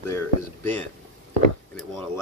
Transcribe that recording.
There is bent, and it won't allow.